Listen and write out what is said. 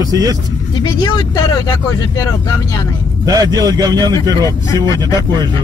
Есть? Тебе делают второй такой же пирог говняный? Да, делать говняный пирог сегодня такой же.